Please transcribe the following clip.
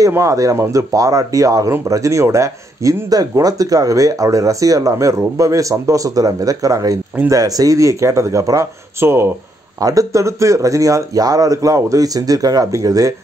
நிச்சயமாக அதை நம்ம வந்து பாராட்டியே ஆகணும். ரஜினியோட இந்த குணத்துக்காகவே அவருடைய ரசிகர் எல்லாமே ரொம்பவே சந்தோஷத்தில் மிதக்கிறாங்க இந்த செய்தியை கேட்டதுக்கப்புறம். ஸோ அடுத்தடுத்து ரஜினிகாந்த் யார் யாருக்கெல்லாம் உதவி செஞ்சுருக்காங்க அப்படிங்கிறது.